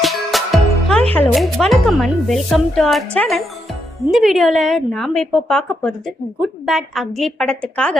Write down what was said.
Hi, hello, வணக்கம் and welcome to our channel. இந்த வீடியோவில் நாம் இப்போ பார்க்க போகிறது good bad ugly படத்துக்காக.